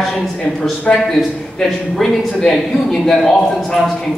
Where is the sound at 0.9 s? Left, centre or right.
Left.